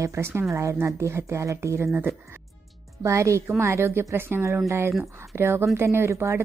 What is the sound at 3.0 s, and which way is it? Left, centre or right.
A woman's voice, right.